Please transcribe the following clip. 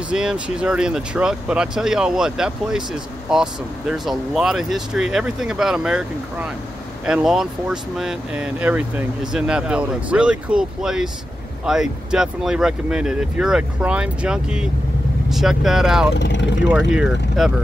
Museum. She's already in the truck, but I tell y'all what, that place is awesome. There's a lot of history. Everything about American crime and law enforcement and everything is in that building. Really cool place. I definitely recommend it. If you're a crime junkie, check that out if you are here ever.